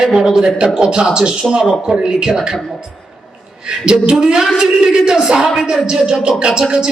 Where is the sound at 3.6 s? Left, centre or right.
Right.